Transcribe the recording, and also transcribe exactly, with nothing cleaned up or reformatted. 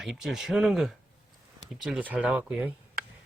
입질 시원한 거 입질도 잘 나왔고요.